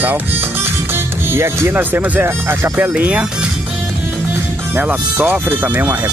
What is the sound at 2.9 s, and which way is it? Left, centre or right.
Speech, centre.